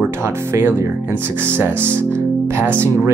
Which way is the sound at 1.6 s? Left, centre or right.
Right.